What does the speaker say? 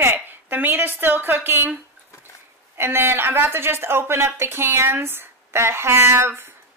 Okay, the meat is still cooking, and then I'm about to just open up the cans that have